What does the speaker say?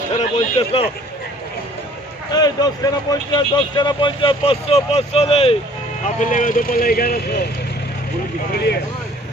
50 এই 10 খানা 50, 10 খানা 50, 500, 500 লে। আপনি लेगा दो पल्ला 1100। बोलिए।